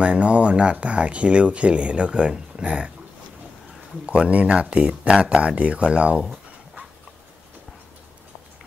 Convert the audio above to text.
ไมโน่หน้าตาขี้ริ้วขี้เหร่เหลือเกินนะ คนนี้หน้าตาดีกว่าเรา